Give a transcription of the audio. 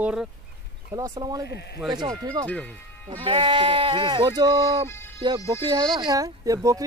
और हेलो, अस्सलाम वालेकुम, कैसे हो? ठीक हो? और जो ये बकरी है ना, ये बकरी।